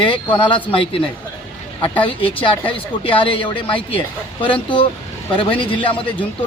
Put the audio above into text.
हे कोणालाच माहिती नाही. 128 कोटी आले एवढे माहिती आहे, परंतु परभणी जिल्ह्यामध्ये जिंतूर.